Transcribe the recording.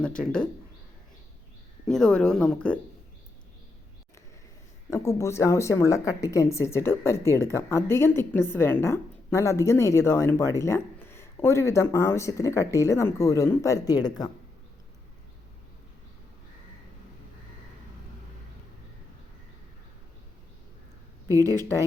വന്നിട്ടുണ്ട്. ഇനി ഇതോരോന്നും നമുക്ക് കുബൂസ് ആവശ്യമുള്ള കട്ടിക്കനുസരിച്ചിട്ട് പരത്തിയെടുക്കാം. അധികം തിക്നെസ് വേണ്ട, എന്നാൽ അധികം നേരിയതാവാനും പാടില്ല. ഒരുവിധം ആവശ്യത്തിന് കട്ടിയിൽ നമുക്ക് ഓരോന്നും പരത്തിയെടുക്കാം. വീഡിയോ ഇഷ്ടമായി.